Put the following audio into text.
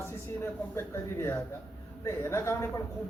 આરસીસીને compact કરી રહ્યા હતા અને એના કારણે પણ ખૂબ.